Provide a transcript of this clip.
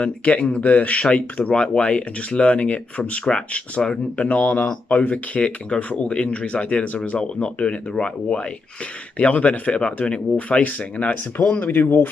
Getting the shape the right way and just learning it from scratch. So I didn't banana, overkick, and go through all the injuries I did as a result of not doing it the right way. The other benefit about doing it wall facing, and now it's important that we do wall